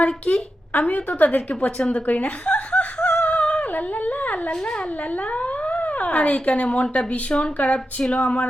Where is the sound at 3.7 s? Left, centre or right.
Left.